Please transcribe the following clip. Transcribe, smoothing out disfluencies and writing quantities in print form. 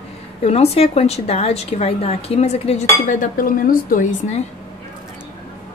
Eu não sei a quantidade que vai dar aqui, mas acredito que vai dar pelo menos dois, né?